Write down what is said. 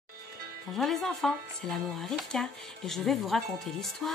Bonjour les enfants, c'est l'amour à Rivka et je vais vous raconter l'histoire.